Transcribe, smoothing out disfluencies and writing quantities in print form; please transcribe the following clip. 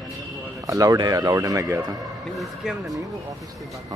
Allowed है, allowed है, मैं गया था। नहीं, इसके अंदर नहीं, वो ऑफिस के बाद।